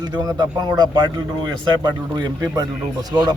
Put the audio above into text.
ದಿವಂಗತ ಅಪ್ಪನಗೌಡ ಪಾಟೀಲರು, SI ಪಾಟೀಲರು, MP ಪಾಟೀಲರು, ಬಸಗೌಡ.